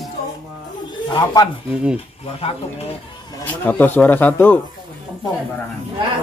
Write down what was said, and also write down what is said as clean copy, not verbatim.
Sarapan. Juara satu. Satu suara satu.